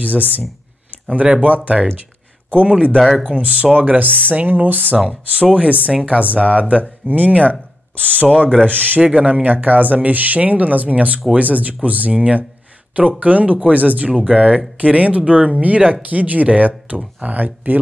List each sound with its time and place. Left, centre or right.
0.0 s speech: right
5.0 s speech: right
8.6 s speech: right